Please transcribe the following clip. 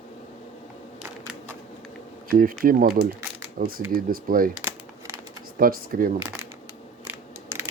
TFT модуль LCD дисплей з тачскріном.